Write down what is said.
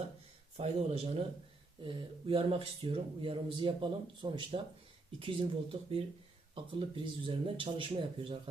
Fayda olacağını uyarmak istiyorum. Uyarımızı yapalım. Sonuçta 220 voltluk bir akıllı priz üzerinden çalışma yapıyoruz arkadaşlar.